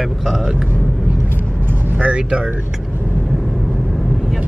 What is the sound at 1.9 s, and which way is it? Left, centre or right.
Speech, right.